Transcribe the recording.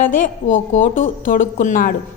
ఓ coat తొడుక్కున్నాడు.